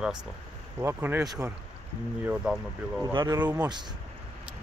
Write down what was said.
Raslo. Ovako nije skoro. Nije odavno bilo ovako. Udarilo u most.